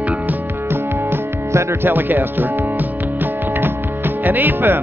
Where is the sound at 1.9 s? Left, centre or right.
Right.